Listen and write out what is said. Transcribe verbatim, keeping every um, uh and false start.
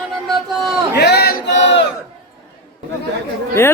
आनंदाचा.